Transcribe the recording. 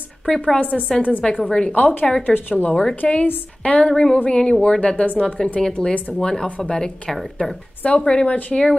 Preprocess sentence by converting all characters to lowercase and removing any word that does not contain at least one alphabetic character. So pretty much here